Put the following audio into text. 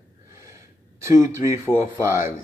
2, 3, 4, 5.